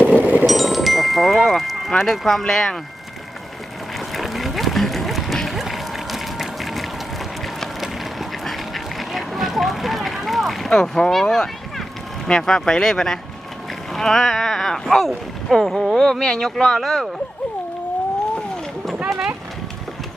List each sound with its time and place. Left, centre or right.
0.0 s music: right
0.4 s music: centre
2.0 s speech: centre
4.1 s run: centre
7.4 s duck: centre
12.2 s speech: centre